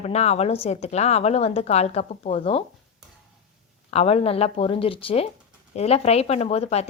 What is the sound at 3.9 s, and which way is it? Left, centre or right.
Speech, left.